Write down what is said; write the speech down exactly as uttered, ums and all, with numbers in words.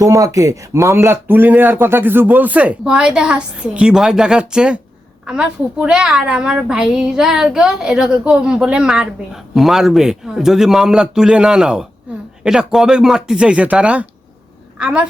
তোমাকে মামলা তুলে নেওয়ার কথা কিছু বলছে? ভয় দেখাচ্ছে। কি ভয় দেখাচ্ছে? আমার ফুপুরে আর আমার ভাইরা এরকম বলে মারবে। মারবে যদি মামলা তুলে না নাও। এটা কবে মারতে চাইছে তারা? আমার।